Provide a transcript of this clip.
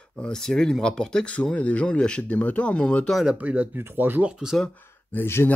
Cyril, il me rapportait que souvent, il y a des gens qui lui achètent des moteurs. Mon moteur, il a tenu 3 jours, tout ça. Mais généralement,